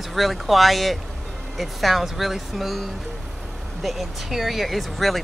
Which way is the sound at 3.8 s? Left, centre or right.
Centre.